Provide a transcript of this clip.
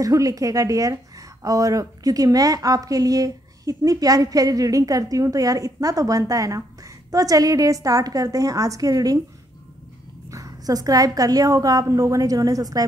ज़रूर लिखिएगा डियर। और क्योंकि मैं आपके लिए इतनी प्यारी प्यारी रीडिंग करती हूँ तो यार इतना तो बनता है ना। तो चलिए डियर स्टार्ट करते हैं आज की रीडिंग। सब्सक्राइब कर लिया होगा आप लोगों ने, जिन्होंने सब्सक्राइब।